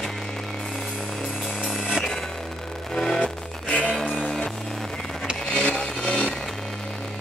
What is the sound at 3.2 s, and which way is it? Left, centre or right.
Music, left.